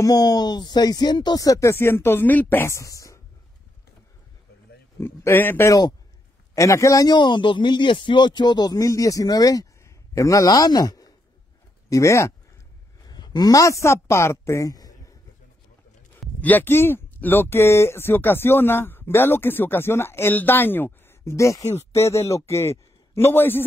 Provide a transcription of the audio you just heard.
Como 600, 700 mil pesos. Pero en aquel año 2018, 2019, era una lana. Y vea, más aparte, y aquí lo que se ocasiona, vea lo que se ocasiona, el daño. Deje usted de lo que, no voy a decir.